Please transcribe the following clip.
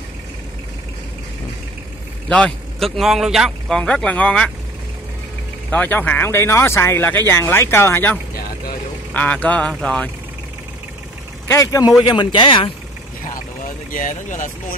Rồi, cực ngon luôn cháu, còn rất là ngon á. Rồi cháu hạ đi, nó xài là cái vàng lấy cơ hả cháu? Dạ cơ chú. À cơ rồi. Cái mui kia mình chế hả? Dạ về nó như là mui.